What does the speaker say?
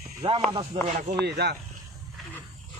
যা মাথা সুদার বেটা কবি যা।